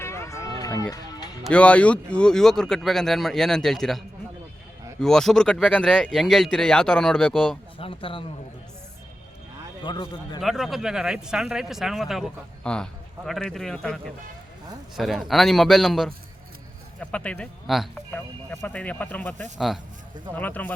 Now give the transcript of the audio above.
ಹಂಗೆ ಇವಾಗ ಯುವಕರು ಕಟ್ಬೇಕಂದ್ರೆ ಏನಂತ ಹೇಳ್ತೀರಾ? ಇವು ಹೊಸಬ್ರು ಕಟ್ಬೇಕಂದ್ರೆ ಹೆಂಗೆ ಹೇಳ್ತೀರಾ? ಯಾವ ಥರ ನೋಡಬೇಕು? ಸಣ್ಣ ಥರ ನೋಡ್ಬೇಕು, ದೊಡ್ಡ ರೊಕ್ಕದ. ದೊಡ್ಡ ರೊಕ್ಕದ ಬೇಗ ರೈತ, ಸಣ್ಣ ರೈತ ಸಣ್ಣ ತಗೋಬೇಕು. ದೊಡ್ಡ ರೈತರು ಏನು ತಗೊಳಕಿಲ್ಲ. ಸರಿ ಅಣ್ಣ. ಅಣ್ಣ, ನಿಮ್ಮ ಮೊಬೈಲ್ ನಂಬರ್? 75. 75 79. 49.